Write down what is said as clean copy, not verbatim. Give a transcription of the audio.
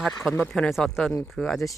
건너편에서 어떤 그 아저씨.